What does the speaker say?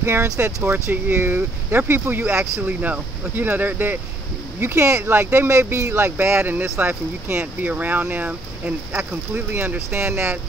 Parents that tortured you, they're people you actually know. You know, you can't, like, they may be like bad in this life and you can't be around them, and I completely understand that.